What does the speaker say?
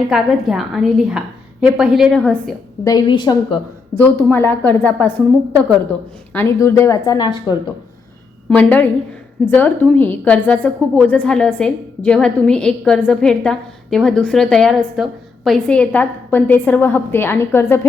कागद घ्या आणि लिहा. हे पहिले रहस्य, दैवी शंख, जो तुम्हाला कर्जापासून मुक्त करतो आणि दुर्दैवाचा नाश करतो. मंडळी, जर तुम्ही कर्जाचं खूप ओझं झालं असेल, जेव्हा तुम्ही एक कर्ज फेडता तेव्हा दुसरं तयार असतं. पैसे येतात, पण ते सर्व हप्ते आणि कर्ज.